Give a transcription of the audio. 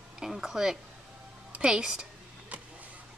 And click paste.